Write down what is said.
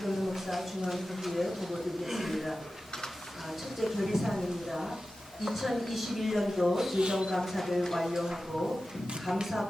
목사 중앙협의회 보고드리겠습니다. 첫째 결의사항입니다. 2021년도 재정감사를 완료하고 감사